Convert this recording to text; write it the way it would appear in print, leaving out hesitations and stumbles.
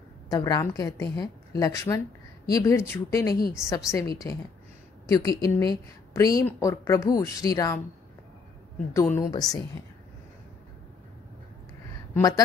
तब राम कहते हैं, लक्ष्मण, ये भेड़ झूठे नहीं, सबसे मीठे हैं, क्योंकि इनमें प्रेम और प्रभु श्री राम दोनों बसे हैं। मतंग।